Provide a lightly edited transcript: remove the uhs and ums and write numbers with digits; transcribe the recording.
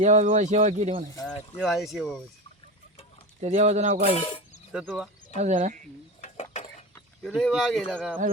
देवा बिवा सेवा केली म्हणा. हा, ते आहे सेवा. त्या देवाचं नाव काय आहे? सतवा. असं ना? ते लय वाघ आहे का.